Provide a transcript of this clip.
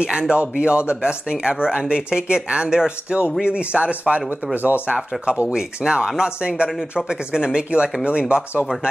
End all be all, the best thing ever, and they take it and they're still really satisfied with the results after a couple weeks. Now, I'm not saying that a nootropic is going to make you like $1 million overnight.